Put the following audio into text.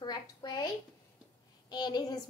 Correct way, and it is.